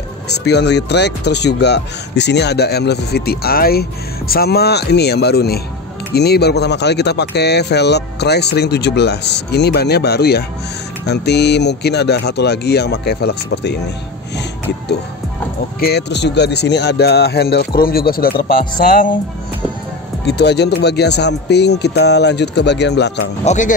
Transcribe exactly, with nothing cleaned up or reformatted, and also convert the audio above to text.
Spion retract, terus juga di sini ada emblem V V T I, sama ini yang baru nih. Ini baru pertama kali kita pakai velg Christ ring tujuh belas. Ini bannya baru ya. Nanti mungkin ada satu lagi yang pakai velg seperti ini gitu. Oke, terus juga di sini ada handle chrome juga sudah terpasang. Gitu aja untuk bagian samping, kita lanjut ke bagian belakang. Oke guys.